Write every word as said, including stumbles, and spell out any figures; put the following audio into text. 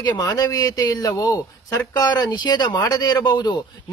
ಮಾನವೀಯತೆ ಇಲ್ಲವೋ? ಸರ್ಕಾರ ನಿಷೇಧ ಮಾಡದೇ ಇರಬಹುದು.